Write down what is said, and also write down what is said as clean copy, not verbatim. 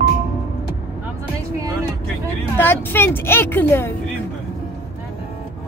Hamza deze vind jij leuk? Dat vind ik leuk. Gireyim mi?